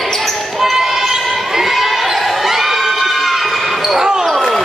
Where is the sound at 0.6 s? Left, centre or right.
Centre.